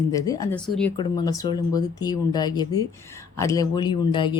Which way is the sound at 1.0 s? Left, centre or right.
Centre.